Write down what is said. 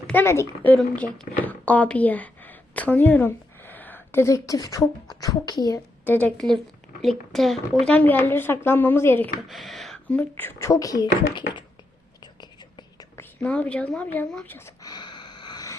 Demedik örümcek abiye. Tanıyorum. Dedektif çok çok iyi. Dedektiflikte. O yüzden bir yerlere saklanmamız gerekiyor. Ama çok, çok iyi, çok iyi, çok iyi, çok iyi, çok iyi, çok iyi. Ne yapacağız, ne yapacağız, ne yapacağız?